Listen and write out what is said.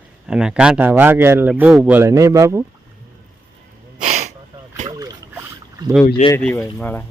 અને કાંટા વાગે એટલે બહુ બોલે નહીં બાપુ? બહુ ઝેરી હોય માળા.